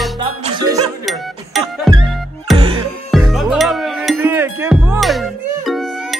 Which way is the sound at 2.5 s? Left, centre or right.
Centre.